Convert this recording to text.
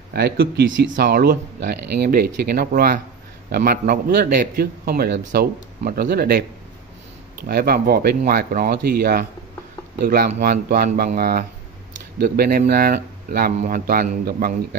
Đấy, cực kỳ xịn sò luôn. Đấy, anh em để trên cái nóc loa. Và mặt nó cũng rất là đẹp chứ không phải là xấu, mặt nó rất là đẹp. Đấy, và vỏ bên ngoài của nó thì được làm hoàn toàn bằng được bên em làm hoàn toàn được bằng những cái.